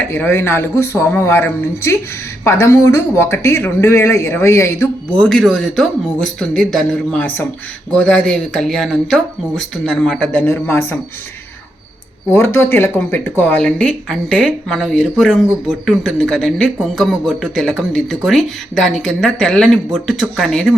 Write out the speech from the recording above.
24 సోమవారం నుంచి 13/1/2025 భోగి రోజుతో ముగుస్తుంది ధనుర్మాసం. గోదాదేవి కళ్యాణంతో ముగుస్తుందన్నమాట ధనుర్మాసం. ఊర్ధ్వ తిలకం పెట్టుకోవాలండి. అంటే మనం ఎరుపు రంగు బొట్టు ఉంటుంది కదండి, కుంకుమ బొట్టు తిలకం దిద్దుకొని దాని కింద తెల్లని బొట్టు చుక్క అనేది.